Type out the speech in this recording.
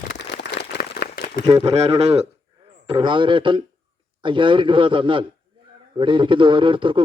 എനിക്ക് പറയാനുള്ളത്, പ്രഭാകരേട്ടൻ 5000 രൂപ തന്നാൽ ഇവിടെ ഇരിക്കുന്ന ഓരോരുത്തർക്കും.